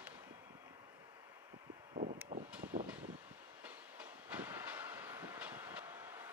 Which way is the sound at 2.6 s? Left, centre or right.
Right.